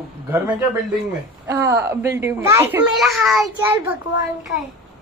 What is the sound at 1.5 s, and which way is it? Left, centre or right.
A child's voice, centre.